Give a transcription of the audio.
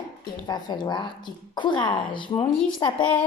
Il va falloir du courage. Mon livre s'appelle